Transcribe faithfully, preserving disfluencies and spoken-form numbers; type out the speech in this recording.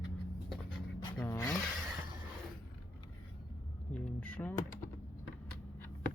Так. Інша.